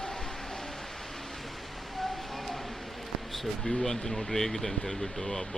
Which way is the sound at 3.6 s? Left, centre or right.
Left.